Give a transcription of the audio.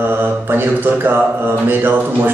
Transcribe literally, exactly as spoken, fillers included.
Paní doktorka mi dala tu možnost.